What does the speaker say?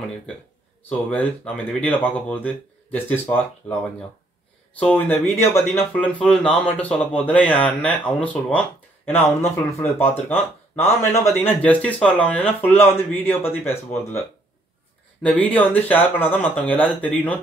பண்ணியிருக்கு. So well, நம்ம இந்த வீடியோவில் பார்க்க போகிறது justice for Lavanya. So இந்த வீடியோ பார்த்தீங்கன்னா full and full நான் மட்டும் சொல்ல போகிறதில்ல, என் அண்ணன் அவனும் சொல்லுவான். ஏன்னா அவன் தான் full and full இதை பார்த்துருக்கான். நாம என்ன பார்த்தீங்கன்னா ஜஸ்டிஸ் ஃபார் லாவண்யா ஃபுல்லாக வந்து வீடியோ பற்றி பேச போகிறதில்ல. இந்த வீடியோ வந்து ஷேர் பண்ணாதான் மற்றவங்க எல்லாரும் தெரியணும்.